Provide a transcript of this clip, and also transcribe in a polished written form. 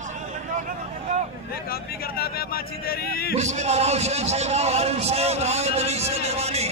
کاپی کردا پیا ماچھی تیری۔ بسم اللہ، راؤ شیخ صاحب، راؤ ہارون صاحب، راؤ نوید صاحب، مہربانی۔